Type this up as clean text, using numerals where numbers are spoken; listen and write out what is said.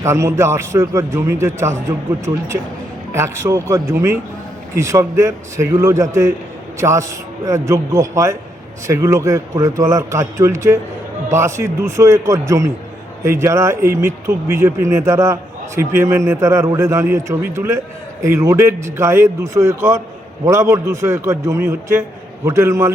তার মধ্যে 800 একর জমিতে চাষযোগ্য চলছে, 100 একর জমি কৃষকদের, সেগুলো যাতে চাষযোগ্য হয় সেগুলোকে করে তোলার কাজ চলছে। বাকি 200 একর জমি এই যারা এই মিথ্যুক বিজেপি নেতারা, সিপিএমের নেতারা রোডে দাঁড়িয়ে ছবি তুলে, এই রোডের গায়ে 200 একর, বরাবর 200 একর জমি হচ্ছে হোটেল মালিক।